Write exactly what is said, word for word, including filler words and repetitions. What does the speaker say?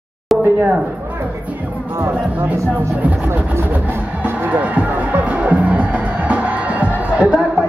Меня. Итак,